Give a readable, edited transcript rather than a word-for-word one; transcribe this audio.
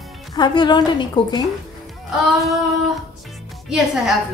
Have you learned any cooking? Yes, I have.